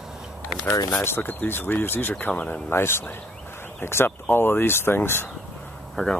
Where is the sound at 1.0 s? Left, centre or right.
Left.